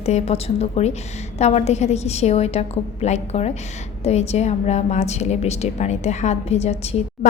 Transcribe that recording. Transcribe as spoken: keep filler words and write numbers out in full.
পছন্দ করি। তো আমার দেখা দেখি সেও এটা খুব লাইক করে। তো এই যে আমরা মা ছেলে বৃষ্টির পানিতে হাত ভেজাচ্ছি।